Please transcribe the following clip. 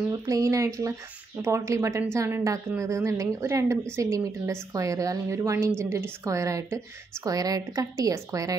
നിങ്ങൾ പ്ലെയിൻ ആയിട്ടുള്ള പോട്ട്ലി ബട്ടൺസ് ആണ് ഉണ്ടാക്കുന്നത് എന്നുണ്ടെങ്കിൽ ഒരു 2 സെൻറ്റിമീറ്ററിന്റെ സ്ക്വയർ അല്ലെങ്കിൽ ഒരു 1 ഇഞ്ചിന്റെ ഒരു സ്ക്വയറായിട്ട് കട്ട് ചെയ്യുക. സ്ക്വയറായിട്ട്.